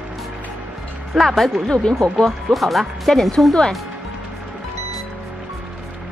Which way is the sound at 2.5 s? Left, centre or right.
Centre.